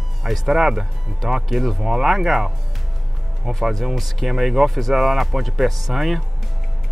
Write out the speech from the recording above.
A estrada. Então aqui eles vão alargar, ó. Vão fazer um esquema igual fizeram lá na Ponte Peçanha.